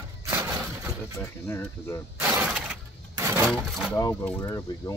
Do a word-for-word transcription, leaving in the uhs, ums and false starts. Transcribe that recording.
Put that back in there because I don't, my dog over there will be going.